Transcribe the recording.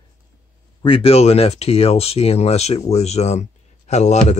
rebuild an FTLC unless it was had a lot of